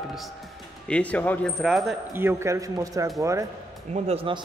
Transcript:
Esse é o hall de entrada e eu quero te mostrar agora uma das nossas